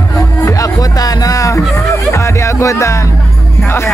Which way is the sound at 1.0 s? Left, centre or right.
Left.